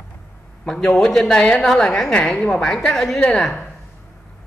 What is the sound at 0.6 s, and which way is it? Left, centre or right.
A woman's voice, centre.